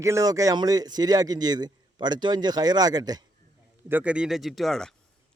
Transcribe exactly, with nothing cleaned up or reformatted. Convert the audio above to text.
ബാക്കിയുള്ളതൊക്കെ നമ്മൾ ശരിയാക്കുകയും ചെയ്ത്. പടച്ചോഞ്ച് ഹൈറാക്കട്ടെ. ഇതൊക്കെ ഇതിന്റെ ചുറ്റുപാടാണ്.